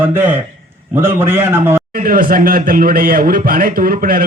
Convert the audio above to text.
வந்து முதல் முறையா நம்ம சங்கத்தினுடைய அனைத்து உறுப்பினர்கள்.